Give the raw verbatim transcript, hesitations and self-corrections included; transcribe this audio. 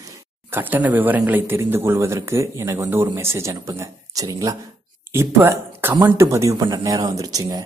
கட்டண விவரங்களை தெரிந்து கொள்வதற்கு எனக்கு வந்து ஒரு மெசேஜ் அனுப்புங்க, சரிங்களா? இப்போ கமெண்ட் பதிவு பண்ணுற நேரம் வந்துருச்சுங்க.